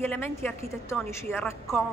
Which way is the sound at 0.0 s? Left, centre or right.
Centre.